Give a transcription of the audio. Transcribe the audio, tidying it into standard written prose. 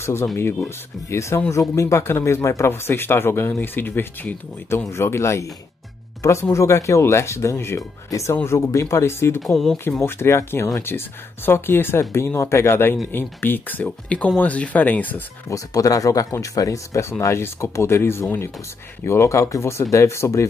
Seus amigos. E esse é um jogo bem bacana mesmo aí para você estar jogando e se divertindo, então jogue lá aí. Próximo jogo aqui é o Last Dungeon. Esse é um jogo bem parecido com um que mostrei aqui antes, só que esse é bem numa pegada em pixel e com umas diferenças. Você poderá jogar com diferentes personagens com poderes únicos, e o local que você deve sobreviver.